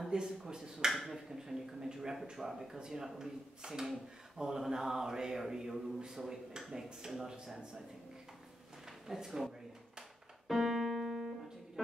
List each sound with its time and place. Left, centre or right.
0.1 s a sound: centre
0.9 s finger snapping: centre
1.3 s speech: centre
2.3 s a sound: centre
8.8 s drawer open or close: centre
10.5 s music: centre